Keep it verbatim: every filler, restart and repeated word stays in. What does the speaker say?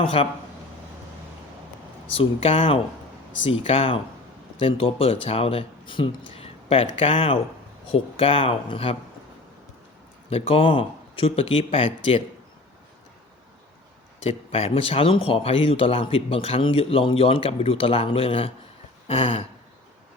ครับ ศูนย์เก้า สี่เก้าเล่นตัวเปิดเช้าเลย แปดเก้า หกเก้า นะครับ แล้วก็ชุดเมื่อกี้ แปดเจ็ด เจ็ดแปด เมื่อเช้าต้องขออภัยที่ดูตารางผิดบางครั้งลองย้อนกลับไปดูตารางด้วยนะ อ่า